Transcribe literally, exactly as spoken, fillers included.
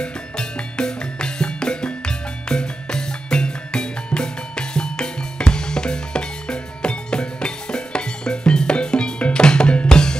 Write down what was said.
(no speech)